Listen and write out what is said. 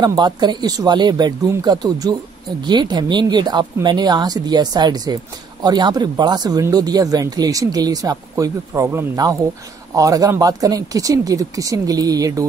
हम बात करें इस वाले बेडरूम का, तो जो गेट है, मेन गेट आपको मैंने यहाँ से दिया है साइड से, और यहाँ पर एक बड़ा सा विंडो दिया है वेंटिलेशन के लिए, इसमें आपको कोई भी प्रॉब्लम ना हो। और अगर हम बात करें किचन की, तो किचन के लिए ये डोर।